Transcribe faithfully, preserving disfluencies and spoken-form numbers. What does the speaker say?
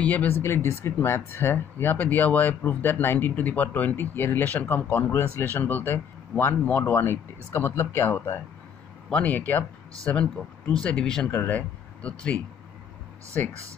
ये basically discrete math है। यहाँ पे दिया हुआ है proof that nineteen to the power twenty। ये रिलेशन को हम कॉन्ग्रुएंस रिलेशन बोलते हैं, one mod one eighty. इसका मतलब क्या होता है, मानिए कि आप सेवन को टू से डिवीजन कर रहे हैं तो थ्री सिक्स।